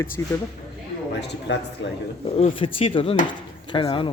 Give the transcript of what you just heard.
Verzieht, oder? Meinst du, die platzt gleich, oder? Verzieht, oder nicht? Keine Ahnung.